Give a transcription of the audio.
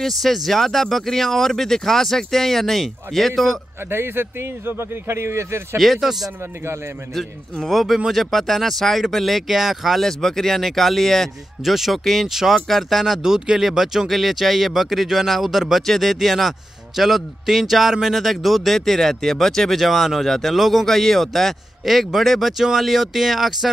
इससे ज्यादा बकरियां और भी दिखा सकते हैं या नहीं? ये तो 250 से 300 बकरी खड़ी हुई है, सिर्फ ये तो जानवर निकाले हैं मैंने। वो भी मुझे पता है ना, साइड पे लेके आया, खालिस बकरियां निकाली है। जो शौकीन शौक करता है ना दूध के लिए, बच्चों के लिए चाहिए बकरी जो है ना, उधर बच्चे देती है ना, चलो 3-4 महीने तक दूध देती रहती है, बच्चे भी जवान हो जाते हैं। लोगों का ये होता है, एक बड़े बच्चों वाली होती है अक्सर।